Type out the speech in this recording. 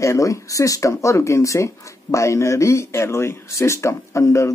Alloy system, or you can say binary alloy system under.